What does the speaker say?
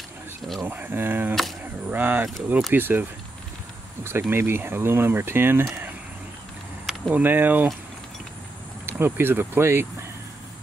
So, a rock, a little piece of, looks like maybe aluminum or tin, a little nail, a little piece of a plate.